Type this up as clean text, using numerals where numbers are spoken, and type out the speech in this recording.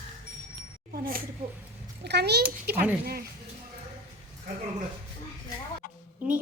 எடுத்துட்டு போ. கம்மி. இன்னைக்கு.